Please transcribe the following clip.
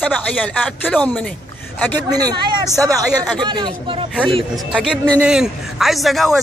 7 عيال، أكلهم منين؟ أجيب منين؟ 7 عيال أجيب منين؟ ها؟ أجيب منين؟ عايز اجوز.